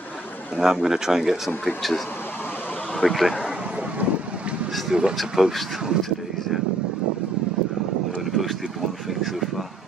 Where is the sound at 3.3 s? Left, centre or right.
Right.